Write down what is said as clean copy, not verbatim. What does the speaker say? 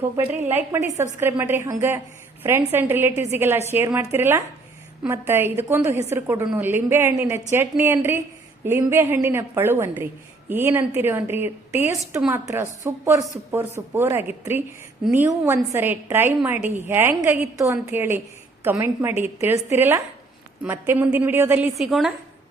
ಹೋಗ್ಬೇಡ್ರಿ. ಲೈಕ್ ಮಾಡಿ, ಸಬ್ಸ್ಕ್ರೈಬ್ ಮಾಡ್ರಿ. ಹಂಗೆ ಫ್ರೆಂಡ್ಸ್ ಆ್ಯಂಡ್ ರಿಲೇಟಿವ್ಸಿಗೆಲ್ಲ ಶೇರ್ ಮಾಡ್ತಿರಲ್ಲ. ಮತ್ತು ಇದಕ್ಕೊಂದು ಹೆಸರು ಕೊಡೋಣ, ಲಿಂಬೆ ಹಣ್ಣಿನ ಚಟ್ನಿ ಅನ್ರಿ, ಲಿಂಬೆ ಹಣ್ಣಿನ ಪಳು ಅನ್ರಿ, ಏನಂತೀರಿ ಅನ್ರಿ. ಟೇಸ್ಟ್ ಮಾತ್ರ super super super ಆಗಿತ್ರಿ. ನೀವು ಒಂದ್ಸರಿ ಟ್ರೈ ಮಾಡಿ ಹೆಂಗಾಗಿತ್ತು ಅಂತ ಹೇಳಿ ಕಮೆಂಟ್ ಮಾಡಿ ತಿಳಿಸ್ತಿರಲ್ಲ. ಮತ್ತೆ ಮುಂದಿನ ವಿಡಿಯೋದಲ್ಲಿ ಸಿಗೋಣ.